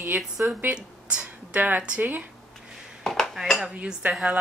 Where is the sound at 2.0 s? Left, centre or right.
Right.